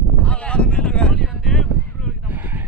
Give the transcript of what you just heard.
கோலி வந்து.